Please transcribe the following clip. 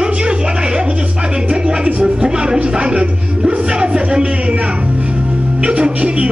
Don't use what I have, which is 5, and take what is of Khumalo, which is 100. Kusebenzise for mina. It will kill you.